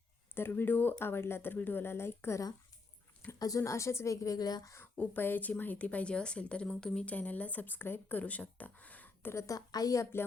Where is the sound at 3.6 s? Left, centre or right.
Left.